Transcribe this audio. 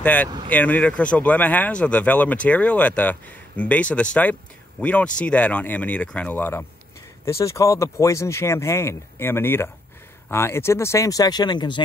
That Amanita chrysoblema has of the velar material at the base of the stipe, we don't see that on Amanita crenulata. This is called the poison champagne Amanita. It's in the same section and